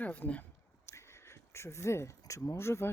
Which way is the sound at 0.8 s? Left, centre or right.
Left.